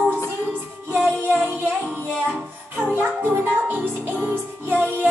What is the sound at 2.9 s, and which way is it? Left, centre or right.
Music, right.